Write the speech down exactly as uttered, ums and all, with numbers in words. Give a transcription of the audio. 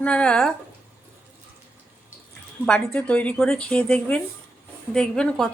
আপনারা বাড়িতে তৈরি করে খেয়ে দেখবেন, দেখবেন কত।